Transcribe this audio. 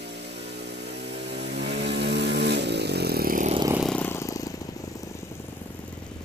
(no speech)